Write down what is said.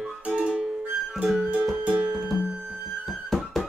(no speech)